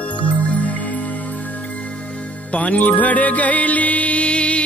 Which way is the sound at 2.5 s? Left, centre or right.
Left.